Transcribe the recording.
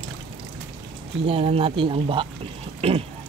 Tingnan na natin ang baha.